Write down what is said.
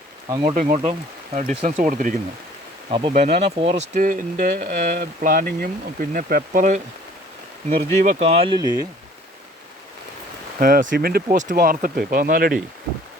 അങ്ങോട്ടും ഇങ്ങോട്ടും ഡിസ്റ്റൻസ് കൊടുത്തിരിക്കുന്നത്. അപ്പോൾ ബനാന ഫോറസ്റ്റിന്റെ പ്ലാനിങ്ങും പിന്നെ പെപ്പർ നിർജീവ കാലിൽ സിമെൻറ്റ് പോസ്റ്റ് വാർത്തിട്ട് 14 അടി.